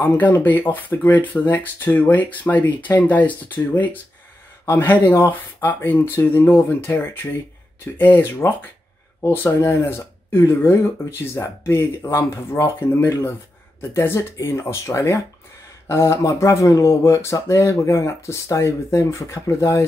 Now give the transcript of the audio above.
I'm going to be off the grid for the next 2 weeks, maybe 10 days to 2 weeks. I'm heading off up into the Northern Territory to Ayers Rock, also known as Uluru, which is that big lump of rock in the middle of the desert in Australia. My brother-in-law works up there. We're going up to stay with them for a couple of days.